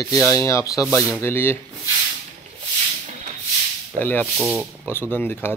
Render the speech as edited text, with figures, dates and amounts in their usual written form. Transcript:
लेके आए हैं आप सब भाइयों के लिए। पहले आपको पशुधन दिखा।